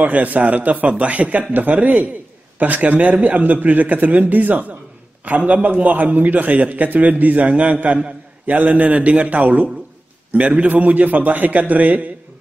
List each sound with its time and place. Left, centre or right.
0.0 s a man's voice: right